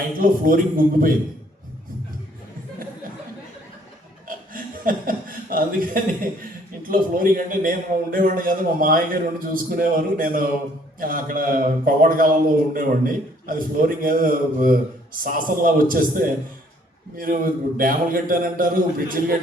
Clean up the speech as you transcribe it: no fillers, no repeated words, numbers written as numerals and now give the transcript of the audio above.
ఇంట్లో ఫ్లోరింగ్ కుంగిపోయింది. అందుకని ఇంట్లో ఫ్లోరింగ్ అంటే నేను ఉండేవాడిని కాదు, మా మామయ్య గారు ఉండి చూసుకునేవారు. నేను అక్కడ కొవ్వాడ కాలంలో ఉండేవాడిని. అది ఫ్లోరింగ్ ఏదో సాసర్లా వచ్చేస్తే మీరు డ్యాములు కట్టానంటారు, బ్రిడ్జిలు.